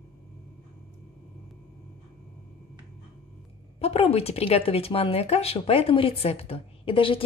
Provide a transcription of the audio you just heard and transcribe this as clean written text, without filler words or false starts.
Попробуйте приготовить манную кашу по этому рецепту. И даже те